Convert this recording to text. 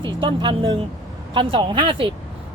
4ต้น1,000 1,250